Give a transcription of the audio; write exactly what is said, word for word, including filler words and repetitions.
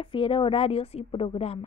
Refiere a horarios y programas.